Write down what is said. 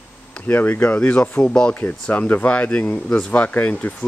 Here we go. These are full bulkheads. So I'm dividing this Vacca into